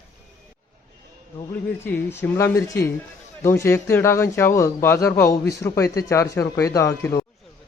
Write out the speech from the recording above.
ढोबळी मिरची, शिमला मिरची 231 डागांची आवक, बाजारभाव 20 रुपये ते 400 रुपये 10 किलो.